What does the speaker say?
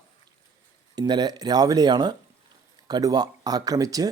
ഇന്നലെ രാവിലെയാണ് കടുവ ആക്രമിച്ച്.